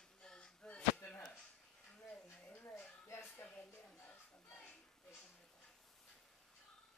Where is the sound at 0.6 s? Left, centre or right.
Left.